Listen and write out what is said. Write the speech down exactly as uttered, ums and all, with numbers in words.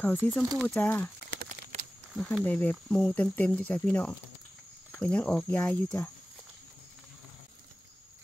เขาสีชมพูจ้า มาขั้นใดแบบโมเต็มๆจ้ะพี่น้อง เพิ่นยังออกยาอยู่จ้ะ